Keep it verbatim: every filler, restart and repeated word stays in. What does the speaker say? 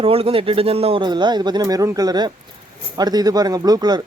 ரோலுக்கு வந்து எட்டு டஜன் தான் வரும் இதில். இது பார்த்தீங்கன்னா மெரூன் கலரு. அடுத்து இது பாருங்கள், ப்ளூ கலர்.